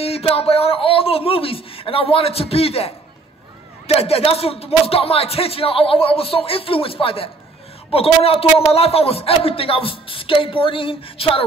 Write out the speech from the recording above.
Bound by Honor, all those movies, and I wanted to be that. That's what most got my attention. I was so influenced by that. But going out throughout my life, I was everything. I was skateboarding, trying to